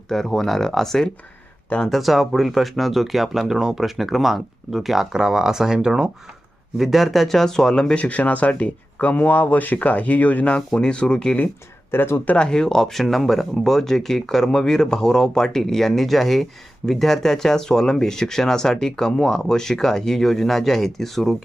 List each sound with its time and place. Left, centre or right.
0.1 s speech: centre
3.4 s speech: centre
6.7 s speech: centre
7.9 s speech: left
10.8 s speech: centre
11.9 s speech: left
12.4 s speech: centre